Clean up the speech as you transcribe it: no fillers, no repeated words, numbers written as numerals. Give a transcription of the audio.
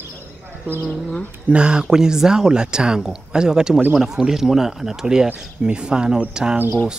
Na kwenye zao la tango, hasa wakati mwalimu anafundisha tumeona anatolea mifano tango.